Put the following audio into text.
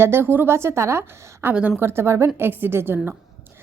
যাদের হুরুপ আছে তারা আবেদন করতে পারবেন এক্সিটের জন্য।